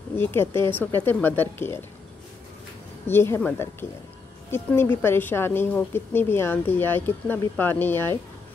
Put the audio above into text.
ये कहते हैं, इसको कहते हैं मदर केयर। ये है मदर केयर। कितनी भी परेशानी हो, कितनी भी आंधी आए, कितना भी पानी आए,